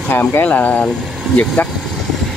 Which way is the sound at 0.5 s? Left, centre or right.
Left.